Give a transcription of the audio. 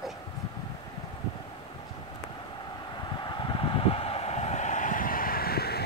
(no speech)